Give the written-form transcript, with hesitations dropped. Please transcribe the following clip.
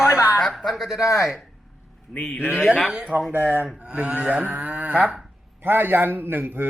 100 บาท ครับท่านก็จะได้ นี่เลย เหรียญ ครับ ทองแดง1เหรียญครับ ผ้ายันหนึ่งผืน